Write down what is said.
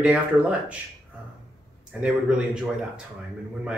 Day after lunch. And they would really enjoy that time. And when my